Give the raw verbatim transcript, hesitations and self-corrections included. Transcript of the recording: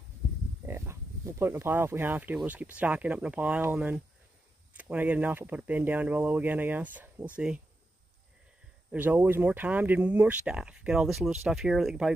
Yeah, we'll put it in a pile if we have to. We'll just keep stocking up in a pile, and then when I get enough, I'll put a bin down below again, I guess. We'll see. There's always more time to do more stuff. Got all this little stuff here that you can probably